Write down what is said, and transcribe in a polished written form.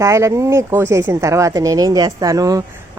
కాయలన్నీ కోసేసిన తర్వాత నేనేం చేస్తాను,